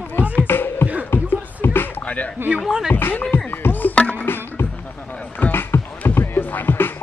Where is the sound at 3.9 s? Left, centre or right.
Left.